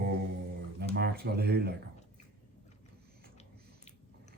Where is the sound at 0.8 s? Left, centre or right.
Right.